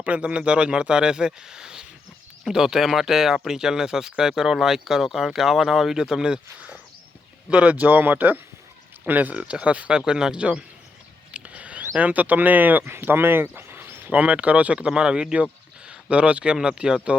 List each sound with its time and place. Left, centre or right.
0.0 s speech: right
7.5 s speech: right
10.1 s speech: centre
11.3 s a sound: right
11.9 s speech: right
12.8 s speech: right
14.1 s speech: right